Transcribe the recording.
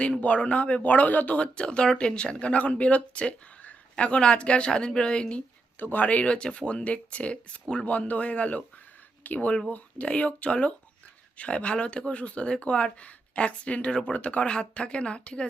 দিন বড় না হবে, বড় যত হচ্ছে তত আরও টেনশান, কারণ এখন বেরোচ্ছে, এখন আজকে আর সারাদিন বেরোয়নি, তো ঘরেই রয়েছে, ফোন দেখছে, স্কুল বন্ধ হয়ে গেল, কি বলবো। যাই হোক চলো, সবাই ভালো থেকো, সুস্থ থেকো। আর অ্যাক্সিডেন্টের ওপরে তো কারোর হাত থাকে না, ঠিক আছে।